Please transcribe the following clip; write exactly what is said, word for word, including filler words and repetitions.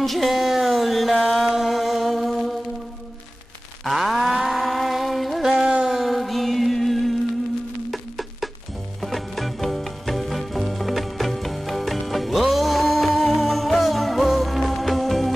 Angel love, I love you. Oh, oh, oh.